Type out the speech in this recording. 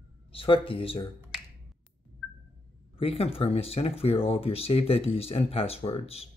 Select the user. Reconfirm it's going to clear all of your saved IDs and passwords.